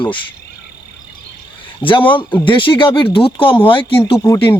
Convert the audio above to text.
মানুষ। যেমন দেশি গাভীর দুধ কম হয় কিন্তু প্রোটিন।